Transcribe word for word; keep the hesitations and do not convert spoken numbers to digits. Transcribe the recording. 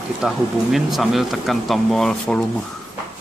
Kita hubungin sambil tekan tombol volume.